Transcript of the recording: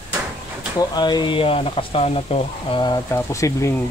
Ito ay nakastaan na to at posibleng.